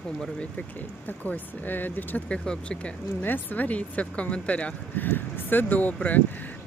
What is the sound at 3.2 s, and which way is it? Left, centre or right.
Speech, left.